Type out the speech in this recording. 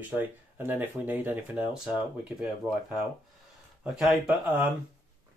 Usually, and then if we need anything else out, we give it a wipe out. Okay, but.